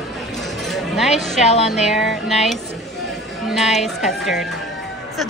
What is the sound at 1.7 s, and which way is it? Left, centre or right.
Speech, centre.